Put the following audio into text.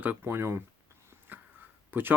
Так поняв. Почав.